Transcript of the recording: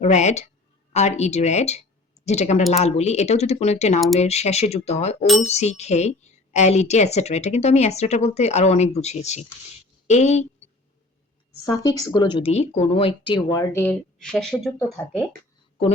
Red, RED red, যেটাকে আমরা লাল বলি, এটাও যদি কোনো একটি নাউনের শেষে যুক্ত হয়, OCK, LET etcetera, এটা কিন্তু আমি এটসেট্রা বলতে আরো অনেক বুঝিয়েছি। এই সাফিক্সগুলো যদি কোনো একটি ওয়ার্ডের শেষে যুক্ত থাকে, কোনো